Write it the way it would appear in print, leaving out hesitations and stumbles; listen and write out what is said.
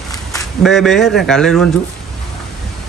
Bê hết cả lên luôn chú.